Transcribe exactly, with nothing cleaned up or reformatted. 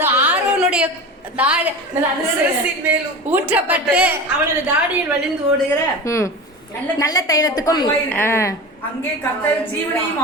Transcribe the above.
ஆரோனுடைய தாடி சிரசின் மேல் ஊற்றப்பட்டு அவனது தாடியில் வழிந்து ஓடுகிற ம், நல்ல தைலத்துக்கும் ஆ. அங்கே கர்த்தர் ஜீவனையும்.